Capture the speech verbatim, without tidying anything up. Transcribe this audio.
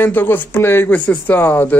Cosplay quest'estate.